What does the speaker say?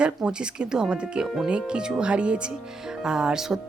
2025 কিন্তু আমাদেরকে অনেক কিছু হারিয়েছে। আর সত্যি।